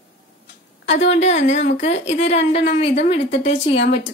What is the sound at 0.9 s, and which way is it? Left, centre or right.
A woman's voice, left.